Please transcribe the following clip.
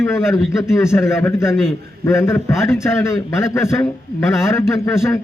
గారు విజ్ఞప్తి చేశారు కాబట్టి దాన్ని మీరందరూ పాటించాలని, మన కోసం, మన ఆరోగ్యం కోసం.